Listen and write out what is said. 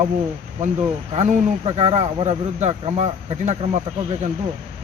ನಾವು ಒಂದು ಕಾನೂನು ಪ್ರಕಾರ ಅವರ ವಿರುದ್ಧ ಕಠಿಣ ಕ್ರಮ ತಗೋಬೇಕೆಂದು.